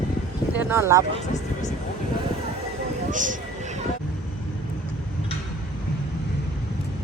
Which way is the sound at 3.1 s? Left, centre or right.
Right.